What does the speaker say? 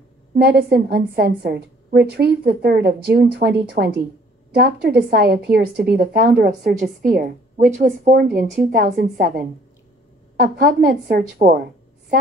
Medicine Uncensored. Retrieved 3 June 2020. Dr. Desai appears to be the founder of Surgisphere, which was formed in 2007. A PubMed search for